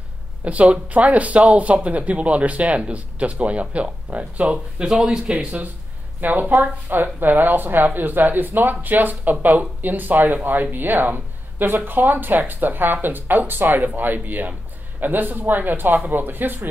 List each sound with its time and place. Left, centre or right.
0.5 s speech: right
4.8 s speech: centre
6.2 s speech: right